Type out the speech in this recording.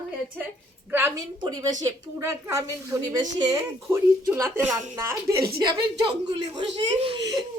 হয়েছে গ্রামীণ পরিবেশে, পুরা গ্রামীণ পরিবেশে খড়ির চুলাতে রান্না, বেলজিয়ামের জঙ্গলে বসে।